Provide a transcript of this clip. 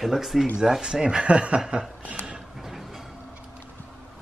It looks the exact same.